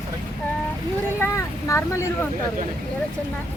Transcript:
ಇವರೆಲ್ಲ ನಾರ್ಮಲ್ ಇರುವಂಥವ್ರು, ಎಲ್ಲ ಚೆನ್ನಾಗಿ.